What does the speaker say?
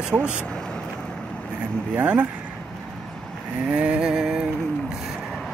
Horse and the owner, and